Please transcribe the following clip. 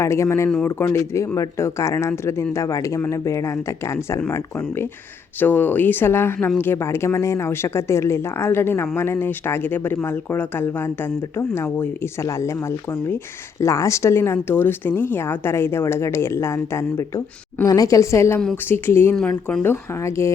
ಬಾಡಿಗೆ ಮನೆ ನೋಡ್ಕೊಂಡಿದ್ವಿ, ಬಟ್ ಕಾರಣಾಂತರದಿಂದ ಬಾಡಿಗೆ ಮನೆ ಬೇಡ ಅಂತ ಕ್ಯಾನ್ಸಲ್ ಮಾಡ್ಕೊಂಡ್ವಿ. ಸೊ ಈ ಸಲ ನಮಗೆ ಬಾಡಿಗೆ ಮನೆ ಏನು ಅವಶ್ಯಕತೆ ಇರಲಿಲ್ಲ. ಆಲ್ರೆಡಿ ನಮ್ಮ ಮನೆಯೇ ಇಷ್ಟ ಆಗಿದೆ, ಬರೀ ಮಲ್ಕೊಳ್ಳೋಕಲ್ವಾ ಅಂತ ಅಂದ್ಬಿಟ್ಟು ನಾವು ಈ ಸಲ ಅಲ್ಲೇ ಮಲ್ಕೊಂಡ್ವಿ. ಲಾಸ್ಟಲ್ಲಿ ನಾನು ತೋರಿಸ್ತೀನಿ ಯಾವ ಥರ ಇದೆ ಒಳಗಡೆ ಎಲ್ಲ ಅಂತ ಅಂದ್ಬಿಟ್ಟು. ಮನೆ ಕೆಲಸ ಎಲ್ಲ ಮುಗಿಸಿ ಕ್ಲೀನ್ ಮಾಡಿಕೊಂಡು ಹಾಗೆ.